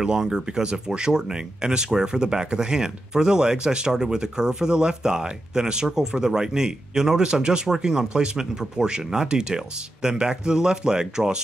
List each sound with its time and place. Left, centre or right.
0.2 s speech: centre